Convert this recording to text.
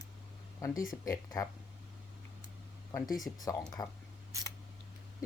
วันที่ 11 ครับ วันที่ 12 ครับ